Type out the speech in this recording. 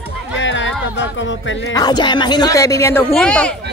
Mira, estos dos como pelean. Ah, ya me imagino ustedes viviendo juntos.